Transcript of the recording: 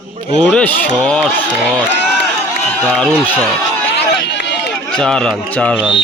ওরে shot, shot, দারুণ shot. 4 run, 4 run.